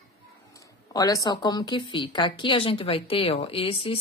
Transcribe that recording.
Olha só como que fica. Aqui a gente vai ter, ó, esses